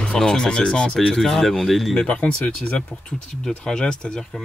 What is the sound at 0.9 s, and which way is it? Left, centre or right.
Speech, centre.